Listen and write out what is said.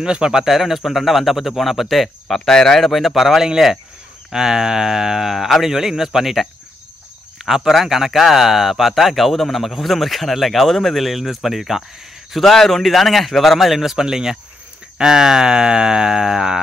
Invest பண்ண 10,000 invest பண்ணுறேன்டா, வந்தால் 10 போனால் 10, 10,000 போயிருந்தால் பரவாயில்லைங்களே அப்படின்னு சொல்லி இன்வெஸ்ட் பண்ணிட்டேன். அப்புறம் கணக்காக பார்த்தா கௌதம், நம்ம கௌதம் இருக்கானல்ல, கௌதம் இதில் இன்வெஸ்ட் பண்ணியிருக்கான். சுதாகர் ஒண்டி தானுங்க விவரமாக இதில் இன்வெஸ்ட் பண்ணலீங்க.